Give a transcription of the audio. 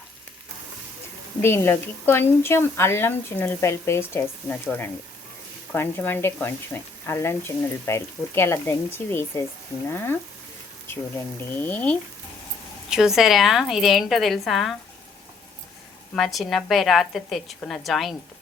దీనిలోకి కొంచెం అల్లం చిన్నులపాయలు పేస్ట్ వేస్తున్నా చూడండి. కొంచెం అంటే కొంచెమే అల్లం చిన్నులపాయలు ఊరికే అలా దంచి వేసేస్తున్నా చూడండి. చూసారా, ఇదేంటో తెలుసా? మా చిన్నబ్బాయి రాత్రి తెచ్చుకున్న జాయింట్.